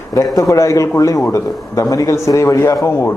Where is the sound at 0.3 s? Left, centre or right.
Left.